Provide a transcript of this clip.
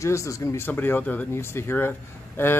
There's going to be somebody out there that needs to hear it.